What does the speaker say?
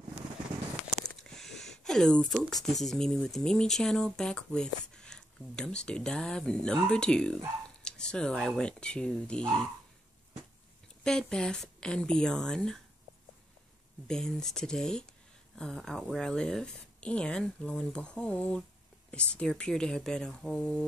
Hello folks, this is Mimi with the Mimi Channel, back with dumpster dive number 2. So I went to the Bed Bath & Beyond bins today, out where I live, and lo and behold, there appeared to have been a whole